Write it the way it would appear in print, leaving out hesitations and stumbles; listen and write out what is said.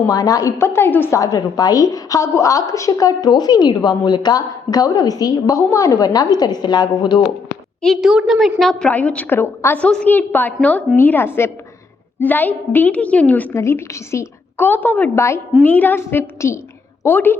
ಬಹುಮಾನ 25,000 ರೂಪಾಯಿ ಹಾಗೂ ಆಕರ್ಷಕ ಟ್ರೋಫಿ ನೀಡುವ ಮೂಲಕ ಗೌರವಿಸಿ ಬಹುಮಾನವನ್ನು ವಿತರಿಸಲಾಗುವುದು. ಈ ಟೂರ್ನಮೆಂಟ್ನ ಪ್ರಾಯೋಜಕರು ಅಸೋಸಿಯೇಟ್ ಪಾರ್ಟ್ನರ್ ನೀರಾ ಸಿಪ್. ಲೈವ್ ಡಿಡಿಯು ನ್ಯೂಸ್ನಲ್ಲಿ ವೀಕ್ಷಿಸಿ. Co powered by Neera Sip tea. OD.